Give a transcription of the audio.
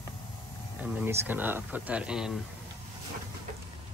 And then he's gonna put that in.